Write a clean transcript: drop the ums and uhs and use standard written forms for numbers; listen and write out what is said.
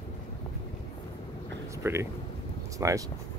It's pretty. It's nice.